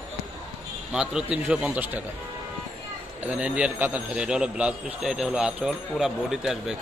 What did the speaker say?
মাত্র 350 টাকা। এখন ইন্ডিয়ান কাতান শাড়ি, এটা হলো ব্লাউজ পিসটা, এটা হলো আঁচল, পুরা বডিতে আসবে।